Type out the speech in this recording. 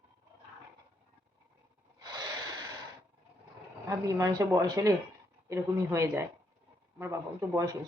ভাবি মানুষের বয়স হলে এরকমই হয়ে যায়। আমার বাবাও তো বয়স হয়েছে।